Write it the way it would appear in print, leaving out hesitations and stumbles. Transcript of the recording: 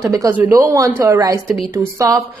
Because we don't want our rice to be too soft.